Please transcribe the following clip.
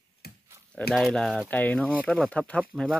Ở đây là cây nó rất là thấp thấp mấy bác.